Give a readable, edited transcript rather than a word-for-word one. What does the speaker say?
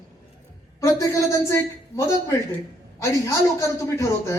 प्रत्येकाला त्यांचं एक मदत मिळते आणि ह्या लोकांना तुम्ही ठरवताय.